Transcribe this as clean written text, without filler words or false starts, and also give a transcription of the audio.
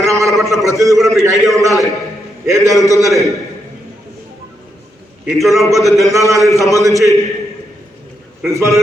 పరిణామాల పట్ల ప్రతిదీ కూడా మీకు ఐడియా ఉండాలి, ఏం జరుగుతుందని. ఇంట్లో కొంత జనరల్ నాలెడ్జ్ సంబంధించి ప్రిన్సిపాల్.